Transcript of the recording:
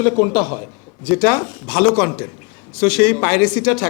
কোনটা হয় যেটা ভালো কন্টেন্ট, সো সেই পাইরেসিটা।